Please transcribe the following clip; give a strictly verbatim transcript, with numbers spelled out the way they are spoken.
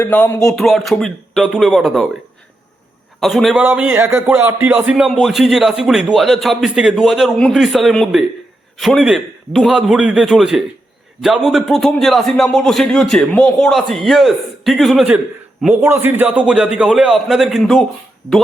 নাম, গোত্র আর ছবিটা তুলে পাঠাতে হবে। আসুন, এবার আমি এক এক করে আটটি রাশির নাম বলছি, যে রাশিগুলি দু হাজার ছাব্বিশ থেকে দু হাজার উনত্রিশ সালের মধ্যে শনিদেব দুহাত ভরে দিতে চলেছে। যার মধ্যে প্রথম যে রাশির নাম বলবো সেটি হচ্ছে মকর রাশি। ইয়েস, ঠিকই শুনেছেন, মকর রাশির জাতক ও জাতিকা হলে আপনাদের কিন্তু দু।